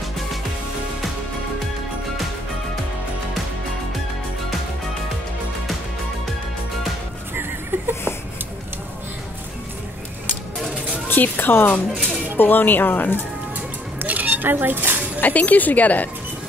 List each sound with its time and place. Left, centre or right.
11.1 s a woman's voice: left
11.9 s speech: centre
12.4 s speech: left
14.0 s dishes: right
15.1 s speech: left